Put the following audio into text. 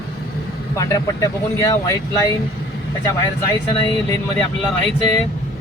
पांढऱ्या पट्ट्या बघून घ्या, व्हाईट लाईन, त्याच्या बाहेर जायचं नाही, लेनमध्ये आपल्याला राहायचंय.